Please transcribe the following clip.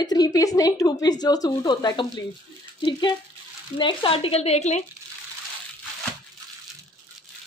3 piece नहीं, 2 piece जो suit होता है कंप्लीट, ठीक है। नेक्स्ट आर्टिकल देख लें।